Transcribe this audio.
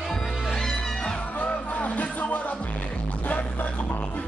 This is what I mean. Life is like a movie.